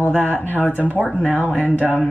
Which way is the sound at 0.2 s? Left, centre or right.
Left.